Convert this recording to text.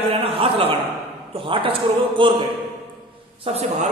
रहना, हाथ लगाना, तो हाथ टच करोगे कॉर्क है। सबसे बाहर।